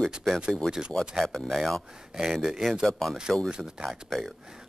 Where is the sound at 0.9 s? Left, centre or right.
Centre.